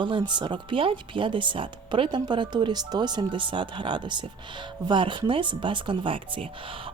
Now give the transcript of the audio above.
Хвилин 45-50 при температурі 170 градусів. Верх-низ без конвекції.